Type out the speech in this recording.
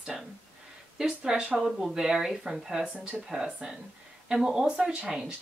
This threshold will vary from person to person and will also change.